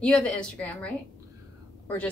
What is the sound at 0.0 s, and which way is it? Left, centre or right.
A woman's voice, centre.